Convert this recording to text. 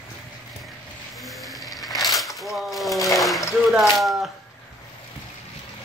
Wow, Judah.